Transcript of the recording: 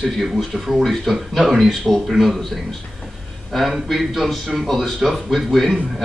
City of Worcester for all he's done, not only in sport but in other things. And we've done some other stuff with Wyn.